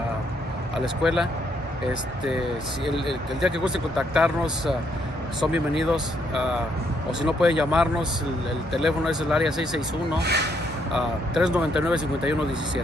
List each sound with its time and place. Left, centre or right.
1.0 s speech: centre
10.1 s speech: right
10.9 s speech: centre